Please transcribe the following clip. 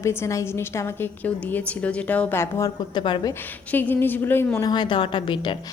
যে না এই জিনিসটা আমাকে কেউ দিয়েছিল যেটা ও ব্যবহার করতে পারবে, সেই জিনিসগুলোই মনে হয় দেওয়াটা বেটার।